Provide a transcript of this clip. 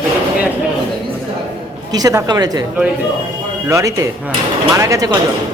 পেছন থেকে অ্যাক্সিডেন্ট হয়ে যায়। কিসে ধাক্কা মেরেছে? লরিতে। লরিতে? হ্যাঁ। মারা গেছে কজন?